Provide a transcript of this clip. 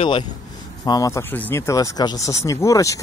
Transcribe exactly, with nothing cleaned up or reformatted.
Мама так щось знітилась, каже, со Снігурочкою.